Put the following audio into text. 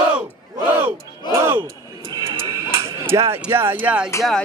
Yeah.